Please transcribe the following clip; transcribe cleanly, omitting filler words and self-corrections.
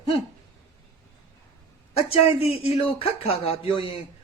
ဟွန်းအကြိုင်သည်ဤလိုခက်ခါခါပြောရင်။